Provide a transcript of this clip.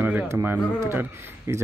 দেখতে মায়ের মূর্তিটার এই।